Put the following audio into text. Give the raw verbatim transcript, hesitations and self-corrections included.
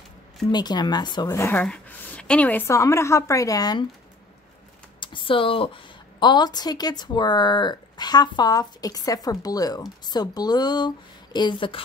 Making a mess over there. Anyway, so I'm gonna hop right in. So all tickets were half off except for blue. So blue is the